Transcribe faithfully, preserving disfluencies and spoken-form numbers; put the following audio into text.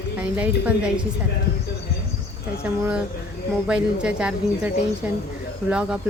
आणि लाईट पण जायची सारखी, त्याच्यामुळं मोबाईलच्या चार्जिंगचं tension, vlog upload.